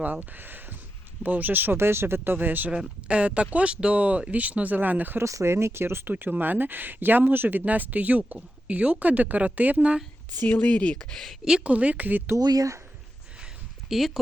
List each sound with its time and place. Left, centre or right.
0.0 s a woman's voice: right
3.1 s a woman's voice: right
5.2 s speech: right
6.1 s a woman's voice: right
10.5 s speech: left
11.1 s speech: centre
11.6 s speech: right
13.9 s speech: centre